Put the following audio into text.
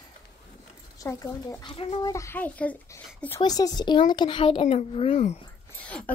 Should I go into? I don't know where to hide because the twist is you only can hide in a room.